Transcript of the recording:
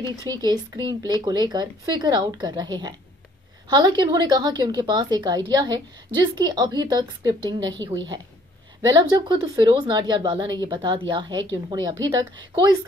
3 के screen play को लेकर फिगर आउट कर रहे हैं। हालांकि उन्होंने कहा कि उनके पास एक आइडिया है जिसकी अभी तक स्क्रिप्टिंग नहीं हुई है। वेल, अब जब खुद फिरोज नाडियाडवाला ने यह बता दिया है कि उन्होंने अभी तक कोई